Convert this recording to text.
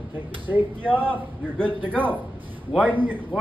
Take the safety off, you're good to go. Widen